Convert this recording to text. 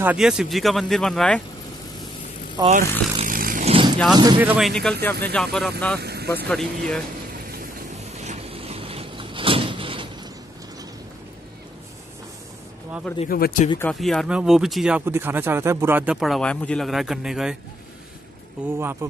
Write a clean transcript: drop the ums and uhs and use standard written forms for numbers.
दिखा दिया, शिव जी का मंदिर बन रहा है। और यहाँ से फिर वहीं निकलते हैं अपने जहाँ पर अपना बस खड़ी हुई है। वहाँ पर देखो बच्चे भी काफ़ी, यार मैं वो भी चीज़ आपको दिखाना चाह रहा था, बुरादा पड़ा हुआ है मुझे लग रहा है गन्ने का है वो वहाँ पर।